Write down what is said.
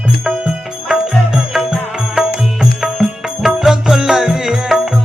குற்றம் சொல்ல வேண்டும்.